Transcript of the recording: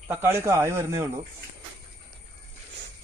തക്കാളിയൊക്കെ ആയി വരുന്നേ ഉള്ളൂ.